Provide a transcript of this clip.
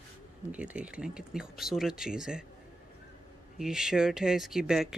ये देख लें कितनी खूबसूरत चीज़ है। ये शर्ट है, इसकी बैक।